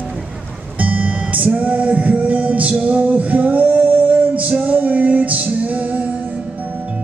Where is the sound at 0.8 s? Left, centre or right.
Right.